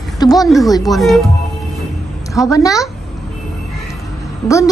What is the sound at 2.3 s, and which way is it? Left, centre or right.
Speech, centre.